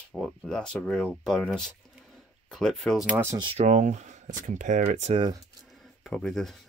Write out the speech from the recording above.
That's a real bonus. Clip feels nice and strong. Let's compare it to probably the